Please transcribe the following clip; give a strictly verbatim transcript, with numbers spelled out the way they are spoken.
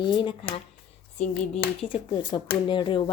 นะคะ สิ่งดีๆ ที่จะเกิดกับคุณในเร็ว